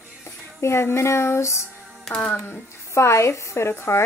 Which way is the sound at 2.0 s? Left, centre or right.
Centre.